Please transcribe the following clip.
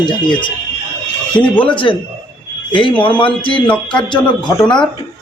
জানিয়েছে। তিনি বলেছেন, এই মর্মান্তিক নক্কারজনক ঘটনার